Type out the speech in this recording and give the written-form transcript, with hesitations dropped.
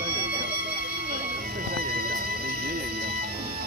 也一样，衬衫也一样，领结也一样。